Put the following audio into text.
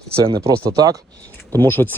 Це не просто так, тому що ці.